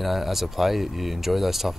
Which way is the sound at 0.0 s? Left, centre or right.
Centre.